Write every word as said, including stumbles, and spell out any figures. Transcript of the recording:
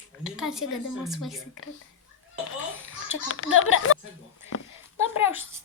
Czekajcie, gadam o swoich sekretach. Czekaj, dobra. No. Dobra, już.